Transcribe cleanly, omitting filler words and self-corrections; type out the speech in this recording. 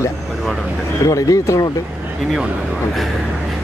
ഒരുപാടുണ്ട്. ഒരുപാട്. ഇനി എത്ര ഉണ്ട്? ഇനിയുണ്ട് ഒരുപാട്.